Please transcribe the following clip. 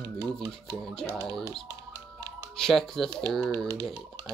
Movie franchise. Shrek the Third.